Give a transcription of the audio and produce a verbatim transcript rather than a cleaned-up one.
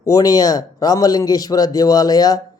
ಓಣಿಯ ರಾಮಲಿಂಗೇಶ್ವರ ದೇವಾಲಯ.